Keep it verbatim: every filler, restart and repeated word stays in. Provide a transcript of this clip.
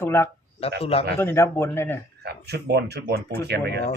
ทุกหลัก ดับทุกหลัก ตัวนี้ดับบนเลยเนี่ย ครับชุดบนชุดบนปูเขียนไว้ อ๋อ